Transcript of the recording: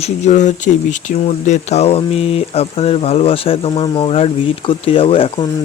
প্রচুর জোরে হচ্ছে এই বৃষ্টির মধ্যে, তাও আমি আপনাদের ভালোবাসায় তোমার মগরাহাট ভিজিট করতে যাব। এখন।